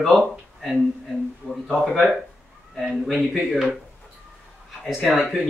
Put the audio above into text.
In what you talk about, and when you put your, it's kind of like putting